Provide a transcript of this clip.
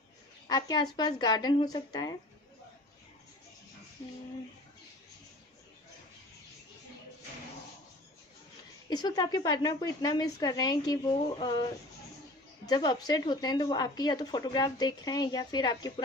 आपके आसपास गार्डन हो सकता है। इस वक्त आपके पार्टनर को इतना मिस कर रहे हैं कि वो जब अपसेट होते हैं तो वो आपकी या तो फोटोग्राफ देख रहे हैं या फिर आपके।